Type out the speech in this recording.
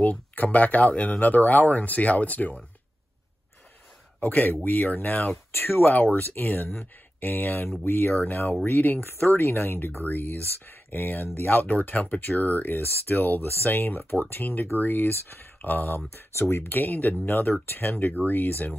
We'll come back out in another hour and see how it's doing. Okay, we are now 2 hours in, and we are now reading 39 degrees, and the outdoor temperature is still the same at 14 degrees. So we've gained another 10 degrees in